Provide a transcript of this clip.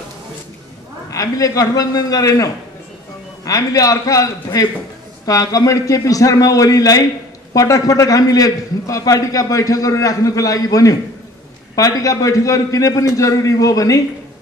हामीले गठबन्धन गरेनौँ। हामीले अर्का कमरेड केपी शर्मा ओलीलाई पटक पटक हामीले पार्टीका बैठकहरू राख्नको लागि भन्यौँ। पार्टीका बैठकहरू किन पनि जरुरी भयो भने।